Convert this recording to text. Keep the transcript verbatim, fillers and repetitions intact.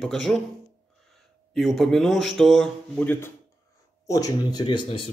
Покажу и упомяну, что будет очень интересная ситуация.